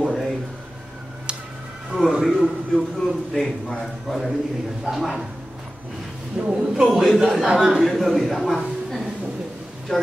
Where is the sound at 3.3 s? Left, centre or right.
Centre.